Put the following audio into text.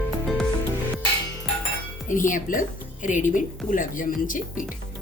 आणि हे आपलं रेडीमेड गुलाबजामुनचे पीठ.